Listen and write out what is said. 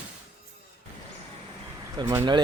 तर मंडळी.